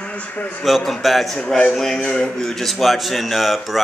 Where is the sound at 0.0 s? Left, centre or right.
Left.